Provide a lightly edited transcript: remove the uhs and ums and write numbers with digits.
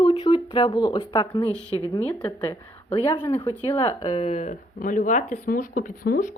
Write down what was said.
Чуть-чуть треба було ось так нижче відмітити, але я вже не хотіла малювати смужку під смужку.